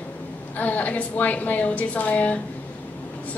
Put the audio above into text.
I guess white male desire.